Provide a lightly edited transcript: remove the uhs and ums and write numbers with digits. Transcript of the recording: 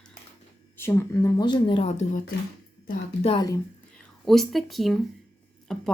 Що не може не радувати. Так, далі. Ось такі.